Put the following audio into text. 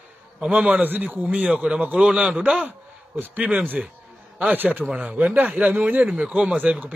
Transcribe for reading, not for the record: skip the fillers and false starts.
Wamama wanazidi kuumia kwa na makorona ndo da, usipime mzee. Acha tu mwanangu. Da, ila mimi mwenyewe nimekoma sasa hivi.